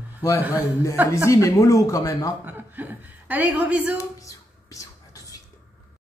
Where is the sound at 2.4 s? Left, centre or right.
Right.